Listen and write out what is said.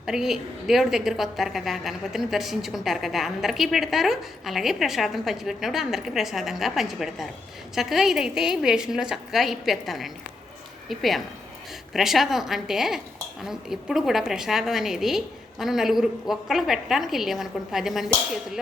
మరి దేవుడి దగ్గరికి వస్తారు కదా, గణపతిని దర్శించుకుంటారు కదా, అందరికీ పెడతారు. అలాగే ప్రసాదం పంచిపెట్టినప్పుడు అందరికీ ప్రసాదంగా పంచిపెడతారు. చక్కగా ఇదైతే బేషన్లో చక్కగా ఇప్పేస్తామండి. ఇప్పేయమ్మ ప్రసాదం అంటే మనం ఎప్పుడు కూడా ప్రసాదం అనేది మనం నలుగురు ఒక్కళ్ళు పెట్టడానికి వెళ్ళామనుకోండి, 10 మంది చేతుల్లో.